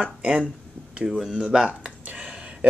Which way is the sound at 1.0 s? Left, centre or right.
Centre.